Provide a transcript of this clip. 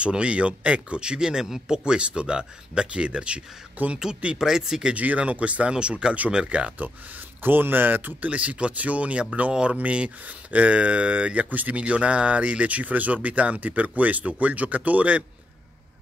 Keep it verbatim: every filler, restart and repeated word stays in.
Sono io? Ecco, ci viene un po' questo da, da chiederci. Con tutti i prezzi che girano quest'anno sul calciomercato, con eh, tutte le situazioni abnormi, eh, gli acquisti milionari, le cifre esorbitanti per questo, quel giocatore.